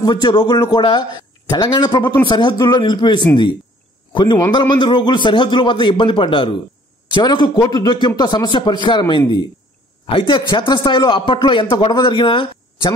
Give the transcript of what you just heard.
వచ్చే రోగులను కూడా తెలంగాణ ప్రభుత్వం సరిహద్దుల్లో నిలిపివేసింది. కొన్ని వందల మంది రోగులు సరిహద్దుల వద్ద ఇబ్బంది పడ్డారు. చివరకు కోర్టు జోక్యంతో సమస్య పరిష్కారమైంది. అయితే క్షేత్రస్థాయిలో అప్పట్లో ఎంత గొడవ జరిగినా.